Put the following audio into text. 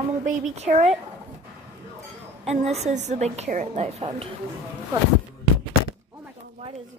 Normal baby carrot. And this is the big carrot that I found. Oh my god, why does it